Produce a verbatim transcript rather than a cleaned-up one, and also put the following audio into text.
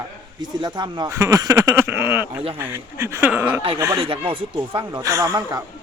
ผิดศีลธรรมเนาะ เอาอย่าให้ ไอ้ก็บ่ได้อยากเว้าสุดตัวฟังดอกแต่ว่ามันก็